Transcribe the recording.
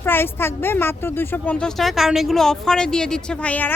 Price থাকবে মাত্র 250 টাকা, কারণ এগুলো অফারে দিয়ে দিচ্ছে ভাইয়ারা।